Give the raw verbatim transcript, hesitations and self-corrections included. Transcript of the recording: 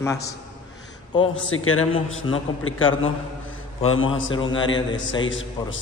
Más. O si queremos no complicarnos, podemos hacer un área de seis por